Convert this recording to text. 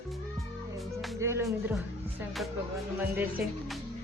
એવું છે. જોઈ લો મિત્રો, શંકર ભગવાનનું મંદિર છે.